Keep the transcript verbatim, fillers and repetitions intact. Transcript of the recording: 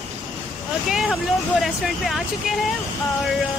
Okay, हम लोग वो रेस्टोरेंट पे आ चुके हैं और।